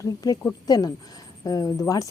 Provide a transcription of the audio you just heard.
Reply ಕೊಟ್ಟೆ ನಾನು. ಇದು.